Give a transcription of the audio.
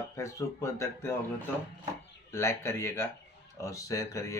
Facebook पर देखते होंगे तो लाइक करिएगा और शेयर करिएगा।